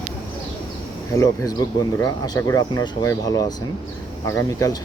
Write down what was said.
Hello Facebook বন্ধুরা, আশা করি আপনারা সবাই ভালো আছেন। আগামীকাল।